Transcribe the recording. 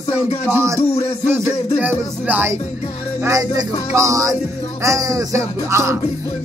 Same God you do, that's who gave the devil's life. And the God and.